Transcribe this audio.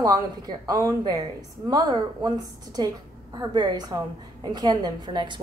Along and pick your own berries. Mother wants to take her berries home and can them for next